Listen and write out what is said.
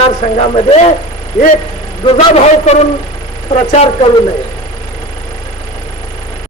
संघामध्ये एक दुजाभाव करून प्रचार करू नये.